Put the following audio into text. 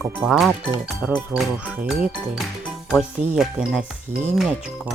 Копати, розворушити, посіяти насіннячко.